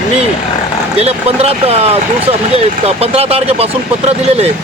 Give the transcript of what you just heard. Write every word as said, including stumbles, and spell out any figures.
मी गेल्या पंधरा दिवसा म्हणजे पंधरा तारखेपासून पत्र दिलेले.